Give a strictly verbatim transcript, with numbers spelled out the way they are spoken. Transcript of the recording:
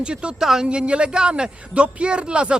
Totalnie nielegalne. Do pierdla za.